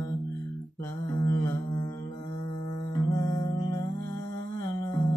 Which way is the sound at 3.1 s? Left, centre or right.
Centre.